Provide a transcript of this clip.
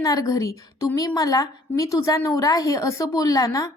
येणार घरी. तुम्ही मला मी तुझा नवरा आहे असं बोलला ना?